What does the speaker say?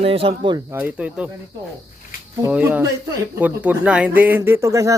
Na yung sample. Ah, ito. Ganito. Oh, yeah. Na ito eh. Pudpud na. Hindi ito guys ha.